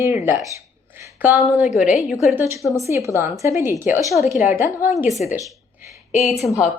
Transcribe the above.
Kanuna göre yukarıda açıklaması yapılan temel ilke aşağıdakilerden hangisidir? Eğitim hakkı.